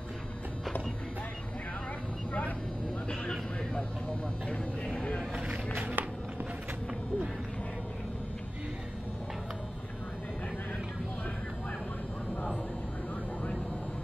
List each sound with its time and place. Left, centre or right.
3.7 s vehicle: left
5.8 s walk: right